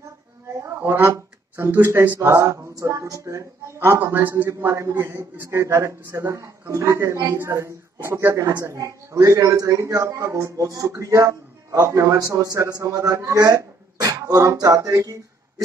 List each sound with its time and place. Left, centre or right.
0.6 s a sound: right
1.6 s speech: right
2.1 s speech: right
4.6 s a man's voice: right